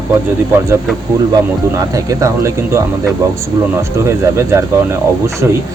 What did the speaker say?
যদি পর্যাপ্ত ফুল বা মধু না থাকে তাহলে কিন্তু আমাদের বক্সগুলো নষ্ট হয়ে যাবে, যার কারণে অবশ্যই।